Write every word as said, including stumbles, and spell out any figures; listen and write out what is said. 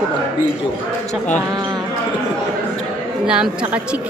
Mag-video. Tsaka lamb, tsaka chicken.